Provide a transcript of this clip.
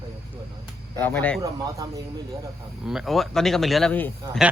ก็ยังชั่วหน่อย เราไม่ได้ ผู้รับเหมาทำเองไม่เหลือแล้วครับ โอ้ตอนนี้ก็ไม่เหลือแล้วพี่ ครับ